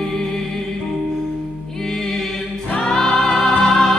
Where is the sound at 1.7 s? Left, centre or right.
Centre.